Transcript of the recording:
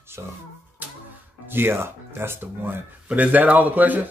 So, yeah, that's the one. But is that all the questions?